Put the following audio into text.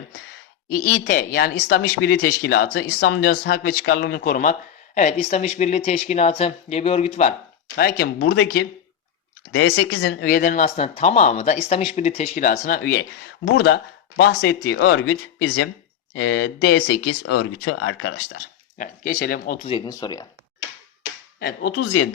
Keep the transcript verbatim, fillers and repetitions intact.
İ İ T yani İslam İşbirliği Teşkilatı, İslam Dünyası hak ve çıkarlarını korumak. Evet, İslam İşbirliği Teşkilatı diye bir örgüt var. Lakin buradaki D sekizin üyelerinin aslında tamamı da İslam İşbirliği Teşkilatı'na üye. Burada bahsettiği örgüt bizim, e, D sekiz örgütü arkadaşlar. Evet, geçelim otuz yedinci soruya. Evet, otuz yedi.